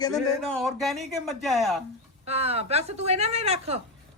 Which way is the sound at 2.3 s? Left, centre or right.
Centre.